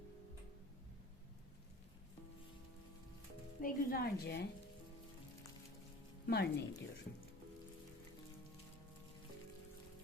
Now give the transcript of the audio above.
Ve güzelce marine ediyorum.